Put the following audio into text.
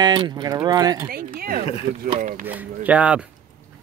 We're gonna run it. Thank you. Good job, young lady. Job.